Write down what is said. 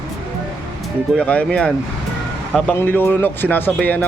Hindi kuya, kaya mo yan. Habang nilulunok, sinasabayan.